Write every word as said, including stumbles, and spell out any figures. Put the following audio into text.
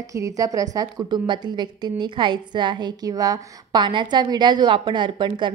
खिरीचा प्रसाद कुटुंबातील व्यक्तींनी खायचा आहे किंवा पानाचा विडा जो आपण अर्पण करणार.